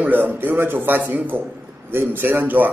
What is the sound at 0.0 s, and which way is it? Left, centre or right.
A man's voice, right.